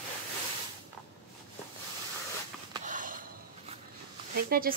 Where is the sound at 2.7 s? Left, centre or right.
Right.